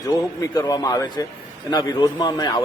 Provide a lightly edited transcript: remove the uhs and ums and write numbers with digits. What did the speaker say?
જોહુકમી કરવામાં આવે છે, એના વિરોધમાં અમે.